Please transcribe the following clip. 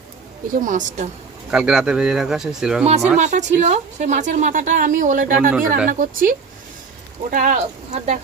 এই যে মাছটা কালকে রাতে ভেজে রাখা সেই সিলভার মাছের মাথা ছিল, সেই মাছের মাথাটা আমি ওলের ডাঁটা দিয়ে রান্না করছি। ওটা আর দেখা।